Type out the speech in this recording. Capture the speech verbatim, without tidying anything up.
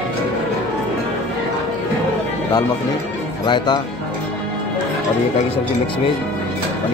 दाल मखनी, रायता और ये क्या की सब्जी मिक्स वेज।